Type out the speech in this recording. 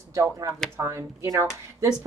don't have the time. You know, this